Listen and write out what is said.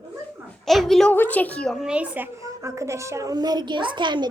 Ev vlogu çekiyorum. Neyse arkadaşlar, onları göstermedim.